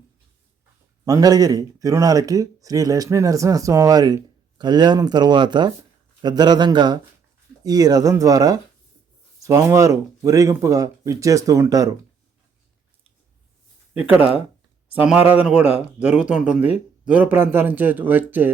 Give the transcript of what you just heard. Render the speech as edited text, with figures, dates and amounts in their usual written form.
మంగళగిరి తిరునాళ్ళకి శ్రీ లక్ష్మీ నరసింహస్వామివారి కళ్యాణం తరువాత పెద్ద రథంగా ఈ రథం ద్వారా స్వామివారు ఊరేగింపుగా విచ్చేస్తూ ఉంటారు. ఇక్కడ సమారాధన కూడా జరుగుతూ ఉంటుంది. దూర ప్రాంతాల నుంచి వచ్చే.